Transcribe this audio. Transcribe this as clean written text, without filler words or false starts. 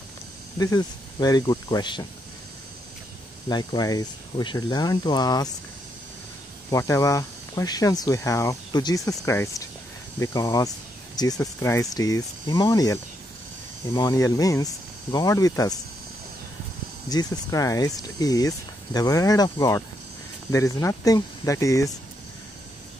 This is very good question. Likewise, we should learn to ask whatever questions we have to Jesus Christ, because Jesus Christ is Emmanuel. Emmanuel means God with us. Jesus Christ is the Word of God. There is nothing that is